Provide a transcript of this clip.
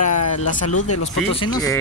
La salud de los potosinos.